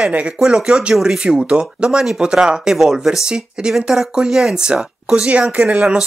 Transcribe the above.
Che quello che oggi è un rifiuto, domani potrà evolversi e diventare accoglienza. Così anche nella nostra